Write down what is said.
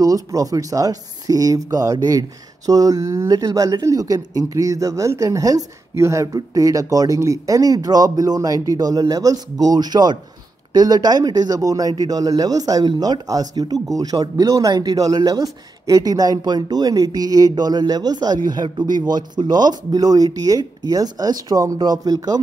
Those profits are safeguarded. So little by little you can increase the wealth, and hence you have to trade accordingly. Any drop below $90 levels, go short. Till the time it is above $90 levels, I will not ask you to go short. Below $90 levels, 89.2 and $88 levels are you have to be watchful of. Below 88, yes, a strong drop will come.